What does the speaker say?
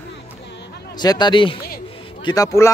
Saya tadi kita pulang.